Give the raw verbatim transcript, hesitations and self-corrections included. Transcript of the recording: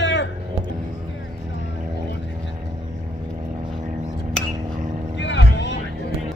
Get out.